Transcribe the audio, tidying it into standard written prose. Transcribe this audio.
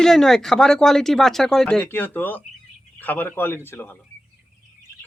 নয়, খাবারের কোয়ালিটি, বাচ্চার কোয়ালিটি। আগে কি হতো, খাবারের কোয়ালিটি ছিল ভালো।